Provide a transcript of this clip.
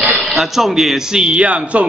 那重点也是一样，重。